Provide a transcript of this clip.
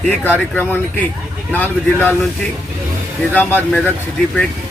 ఈ కార్యక్రమానికి 4 జిల్లాల నుంచి నిజామాబాద్, మెదక్, సిద్దిపేట,